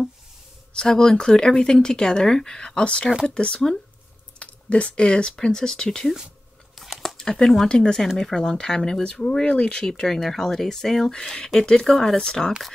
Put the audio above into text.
So I will include everything together. I'll start with this one. This is Princess Tutu. I've been wanting this anime for a long time and it was really cheap during their holiday sale. It did go out of stock.